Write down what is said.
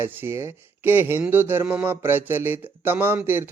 છીએ કે હિન્દુ ધર્મમાં પ્રચલિત તમામ તીર્થો.